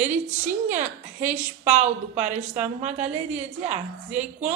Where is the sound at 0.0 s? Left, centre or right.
Right.